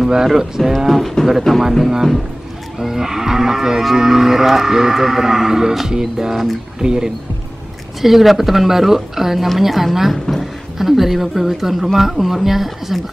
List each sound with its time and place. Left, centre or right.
0.0 s speech: centre
0.7 s a woman's voice: centre
8.0 s speech: centre
10.1 s speech: centre
10.8 s a woman's voice: centre